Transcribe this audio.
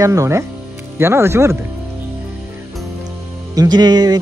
යන්න ඕනේ. යනවද ෂුවර්ද? ඉංජිනේරු.